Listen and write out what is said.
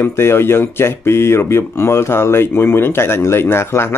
មទារឲ្យយើងចេះពីរបៀបមើលថាលេខមួយមួយហ្នឹងចែកដាច់លេខណាខ្លះណា។